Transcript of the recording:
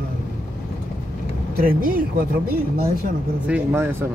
3.000, 4.000, más de eso no creo que Sí, más de eso no.